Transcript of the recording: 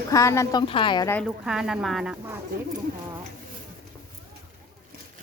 ลูกค้านั่นต้องถ่ายเอาได้ลูกค้านั่นมานะ มาเจ๊ลูกค้า